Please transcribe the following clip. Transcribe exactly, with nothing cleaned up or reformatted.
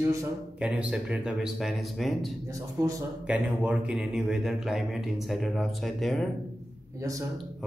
Sure, sir. Can you separate the waste management? Yes, of course, sir. Can you work in any weather, climate, inside or outside there? Yes, sir.